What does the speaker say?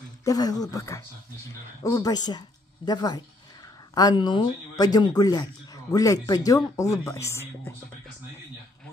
Давай, улыбайся. Улыбайся. Давай. А ну, пойдем гулять. Гулять пойдем, улыбайся.